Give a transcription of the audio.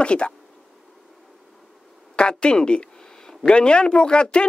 Makita. Katindi. Ganyan po katindi.